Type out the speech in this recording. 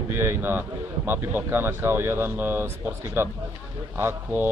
Srbije i na mapi Balkana kao jedan sportski grad. Ako